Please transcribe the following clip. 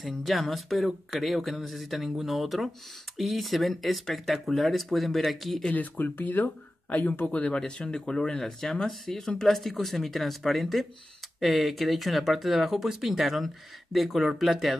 En llamas, pero creo que no necesita ninguno otro. Y se ven espectaculares. Pueden ver aquí el esculpido. Hay un poco de variación de color en las llamas. ¿Sí? Es un plástico semitransparente que de hecho en la parte de abajo pues pintaron de color plateado.